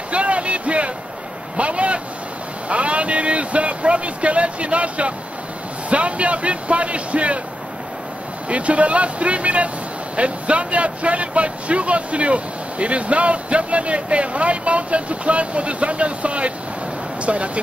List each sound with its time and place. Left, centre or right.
0.1 s a sound: right
1.6 s vehicle: right
2.7 s speech: right
8.5 s speech: right